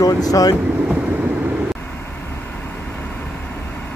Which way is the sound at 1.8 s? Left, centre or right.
Left.